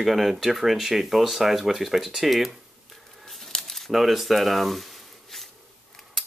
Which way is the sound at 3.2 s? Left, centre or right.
Centre.